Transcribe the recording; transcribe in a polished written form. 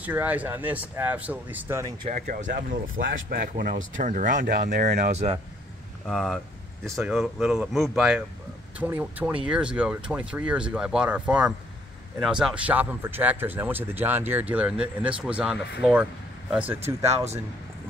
Your eyes on this absolutely stunning tractor. I was having a little flashback when I was turned around down there, and I was just like a little moved by 20 years ago, 23 years ago, I bought our farm, and I was out shopping for tractors, and I went to the John Deere dealer, and this was on the floor. It's a 2000.